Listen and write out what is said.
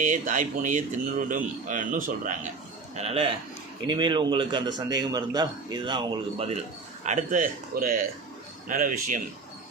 தாய்ப்பூனையே தின்னுடும்னு சொல்கிறாங்க. அதனால் இனிமேல் உங்களுக்கு அந்த சந்தேகம் இருந்தால் இதுதான் உங்களுக்கு பதில். அடுத்த ஒரு நல்ல விஷயம்.